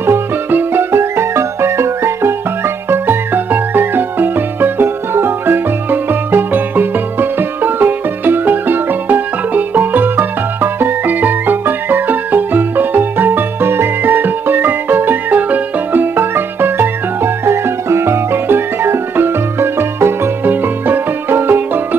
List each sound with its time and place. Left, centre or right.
0.0 s music: right
0.9 s music: right
2.9 s music: right